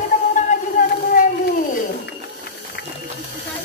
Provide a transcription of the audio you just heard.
Tepuk tangan juga untuk Wendy.